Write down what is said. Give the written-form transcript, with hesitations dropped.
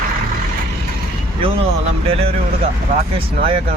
ಇವನು ನಮ್ಮ ಡೆಲಿವರಿ ಹುಡುಗ ರಾಕೇಶ್ ನಾಯಕ್.